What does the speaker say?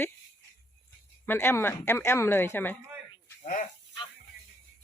มันแอมอะแอมแอมเลยใช่ไหม ฮะ